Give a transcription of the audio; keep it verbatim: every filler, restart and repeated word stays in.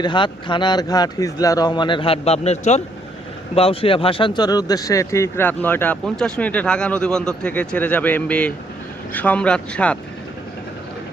হাট, থানার ঘাট, হিজলা রহমানের হাট, বাবনের চর, বাউশিয়া ভাসানচরের উদ্দেশ্যে ঠিক রাত নয়টা পঞ্চাশ মিনিটে ঢাকা নদীবন্দর থেকে ছেড়ে যাবে এমবি সম্রাট সাত।